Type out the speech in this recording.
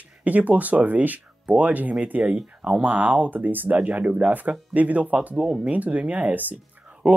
E que, por sua vez, pode remeter aí a uma alta densidade radiográfica devido ao fato do aumento do MAS.